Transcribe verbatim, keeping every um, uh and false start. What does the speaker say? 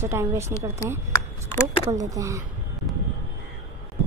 तो time waste नहीं करते हैं, इसको खोल देते हैं।